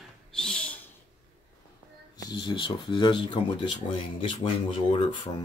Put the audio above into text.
This is it. So it doesn't come with this wing. This wing was ordered from